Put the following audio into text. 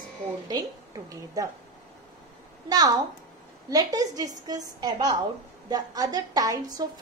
Holding together. Now let us discuss about the other types of